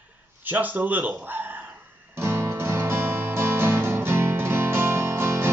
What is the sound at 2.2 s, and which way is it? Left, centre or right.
Music, right.